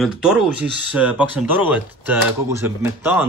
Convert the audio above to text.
Nii-öelda toru siis, paksem toru, et kogu see metaan.